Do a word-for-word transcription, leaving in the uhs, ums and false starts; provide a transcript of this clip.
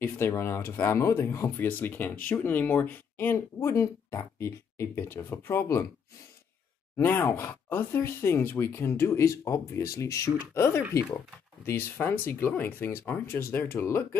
If they run out of ammo, they obviously can't shoot anymore, and wouldn't that be a bit of a problem? Now, other things we can do is obviously shoot other people. These fancy glowing things aren't just there to look good.